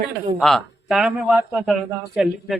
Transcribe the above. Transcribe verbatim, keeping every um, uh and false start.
હા. તાણે મેં વાત કરતા હતા પહેલી જ.